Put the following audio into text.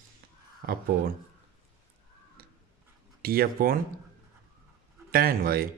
Upon t upon tan y.